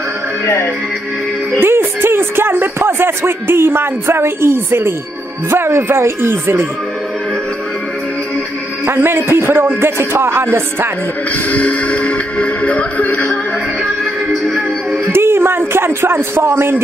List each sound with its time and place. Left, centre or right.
1.6 s speech: right
8.8 s a man's voice: right
11.5 s music: left
15.1 s a sound: right